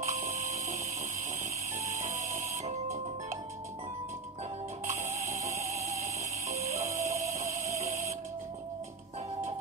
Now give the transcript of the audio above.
(no speech)